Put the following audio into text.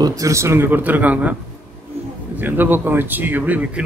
திரிசூல் இங்கே கொடுத்துருக்காங்க. இது எந்த பக்கம் வச்சு எப்படி வைக்கணும்?